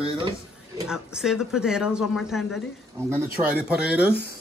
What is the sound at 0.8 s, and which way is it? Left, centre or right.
Speech, centre.